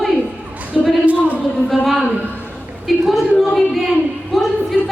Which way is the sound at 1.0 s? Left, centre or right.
Right.